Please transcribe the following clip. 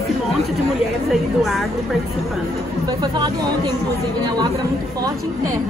Esse monte de mulheres aí do agro participando. Foi falado ontem, inclusive, né? O agro é muito forte em terra.